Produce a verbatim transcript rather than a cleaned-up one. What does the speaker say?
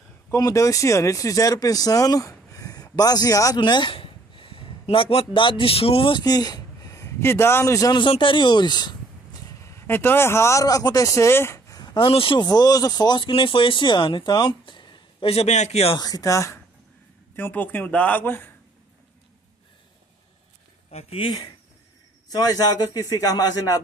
Como deu esse ano. Eles fizeram pensando, baseado, né, na quantidade de chuvas que, que dá nos anos anteriores. Então é raro acontecer ano chuvoso, forte, que nem foi esse ano. Então, veja bem aqui, ó, que tá, tem um pouquinho d'água. Aqui são as águas que ficam armazenadas.